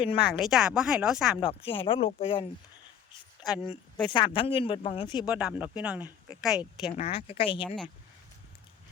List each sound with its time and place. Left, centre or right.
0.0 s speech: left
0.3 s speech: centre
1.4 s speech: left
3.4 s speech: centre
4.0 s speech: centre
5.2 s speech: centre
6.9 s speech: left